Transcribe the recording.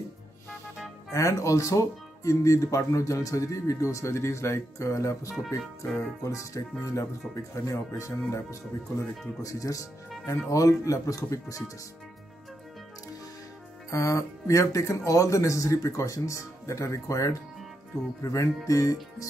And also in the Department of General Surgery, we do surgeries like laparoscopic cholecystectomy, laparoscopic hernia operation, laparoscopic colorectal procedures, and all laparoscopic procedures. We have taken all the necessary precautions that are required to prevent the